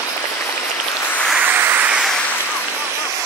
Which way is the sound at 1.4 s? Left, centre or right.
Right.